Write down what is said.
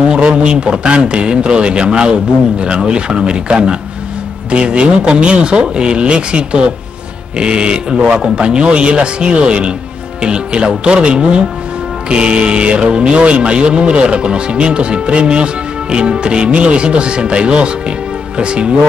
Un rol muy importante dentro del llamado boom de la novela hispanoamericana. Desde un comienzo el éxito lo acompañó y él ha sido el autor del boom que reunió el mayor número de reconocimientos y premios entre 1962, que recibió